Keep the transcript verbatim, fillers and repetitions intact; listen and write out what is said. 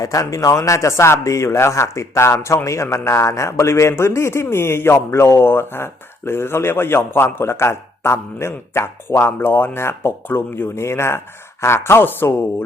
ท่านพี่น้องน่าจะทราบดีอยู่แล้วหากติดตามช่องนี้กันมานานนะฮะบริเวณพื้นที่ที่มีหย่อมโลฮะหรือเขาเรียกว่าหย่อมความกดอากาศต่ำเนื่องจากความร้อนนะฮะปกคลุมอยู่นี้นะฮะหากเข้าสู่